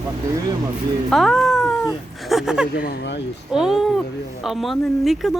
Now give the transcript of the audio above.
Bak görüyor musun? Bir, Aa! iki, orada kocaman var. Yeşil Oo, kızarıyor. Amanın ne kadar.